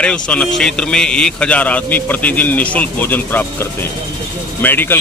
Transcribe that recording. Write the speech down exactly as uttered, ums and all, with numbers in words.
उस क्षेत्र में एक हजार आदमी प्रतिदिन निःशुल्क भोजन प्राप्त करते हैं। मेडिकल।